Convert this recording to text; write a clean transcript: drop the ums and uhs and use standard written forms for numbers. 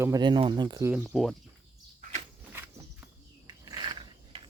ก็ไม่ได้นอนทั้งคืนปวด